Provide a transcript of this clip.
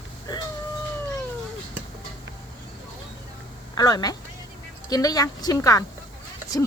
อร่อยไหม กินหรือยัง ชิมก่อน ชิม